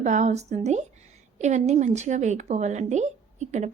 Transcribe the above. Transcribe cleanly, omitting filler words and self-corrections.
బాగా వస్తుంది. ఇవన్నీ మంచిగా వేగిపోవాలండి. ఇక్కడ.